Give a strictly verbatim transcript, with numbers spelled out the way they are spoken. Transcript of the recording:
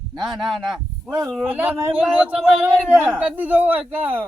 ના ના ના. કોઈ લોચા નહીં મારે, કોઈ લોચા મારવાની કોઈ નહીં. ફોન કરી દીધો હોય કે.